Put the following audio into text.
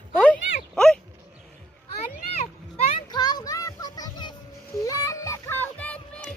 Oy oy. Anne, ben kavgaya patateslerle kavga etmeye.